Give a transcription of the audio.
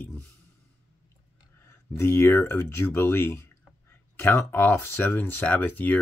The year of Jubilee. Count off 7 Sabbath years.